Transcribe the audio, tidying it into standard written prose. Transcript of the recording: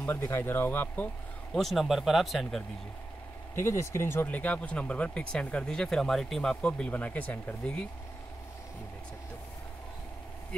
Number दिखाई दे रहा होगा आपको, उस नंबर पर आप सेंड कर दीजिए, ठीक है जी। स्क्रीनशॉट लेके आप उस नंबर पर पिक सेंड कर दीजिए, फिर हमारी टीम आपको बिल बना के सेंड कर देगी। ये देख सकते हो।